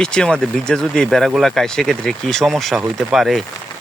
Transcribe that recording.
বৃষ্টির মধ্যে ভিজে যদি এই বেড়াগুলা খায় সেক্ষেত্রে কি সমস্যা হইতে পারে?